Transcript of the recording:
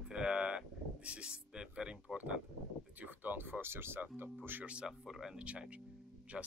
this is very important, that you don't force yourself, don't push yourself for any change. Just